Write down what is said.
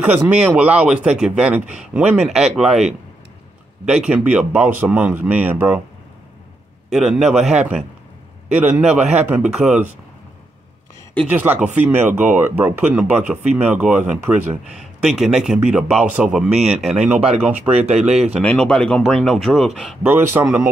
Because men will always take advantage. Women act like they can be a boss amongst men, bro. It'll never happen. It'll never happen because it's just like a female guard, bro. Putting a bunch of female guards in prison, thinking they can be the boss over men and ain't nobody gonna spread their legs and ain't nobody gonna bring no drugs. Bro, it's some of the most